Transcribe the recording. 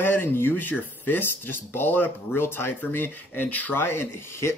Ahead and use your fist, just ball it up real tight for me and try and hit.